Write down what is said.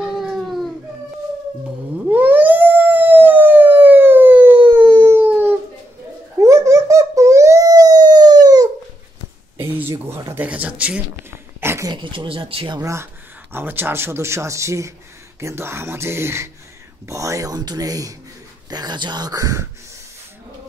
এই যে গুহাটা দেখা যাচ্ছে, একে একে চলে যাচ্ছি আমরা। আমরা চার সদস্য আসছি, কিন্তু আমাদের ভয় অন্ত নেই। দেখা যাক।